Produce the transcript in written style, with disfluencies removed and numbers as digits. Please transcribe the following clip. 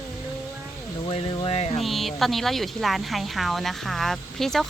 รวยรวย นี่ตอนนี้เราอยู่ที่ร้านไฮเฮานะคะ พี่เจ้า